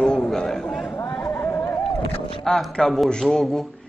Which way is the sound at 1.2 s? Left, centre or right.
Left.